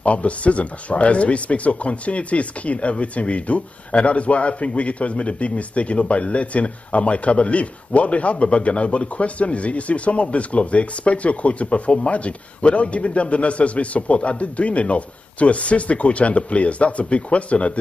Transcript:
Of the season. That's right. As we speak. So continuity is key in everything we do. And that is why I think Wikki Tourists made a big mistake, you know, by letting Maikaba leave. Well, they have Babagana, but the question is, you see, some of these clubs, they expect your coach to perform magic without giving them the necessary support. Are they doing enough to assist the coach and the players? That's a big question at this